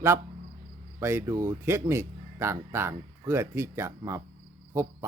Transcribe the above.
ลับ ไปดูเทคนิคต่างๆ เพื่อที่จะมาพบปะ